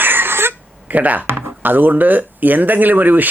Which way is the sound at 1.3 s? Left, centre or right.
Right.